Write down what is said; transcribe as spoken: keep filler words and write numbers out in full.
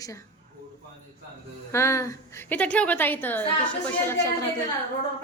हा, इथं ठेव का ताई, इथं कशी कशी लक्षात राहत नाही. रोडवर.